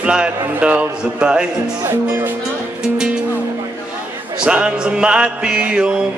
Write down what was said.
Flightened of the bite. Signs that might be on.